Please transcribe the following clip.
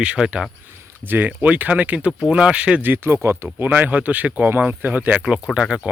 বিষয়টা যে ওইখানে কিন্তু পোনা সে জিতলো কত, পোনায় হয়তো সে কম আনছে, হয়তো 1 লক্ষ টাকা কম।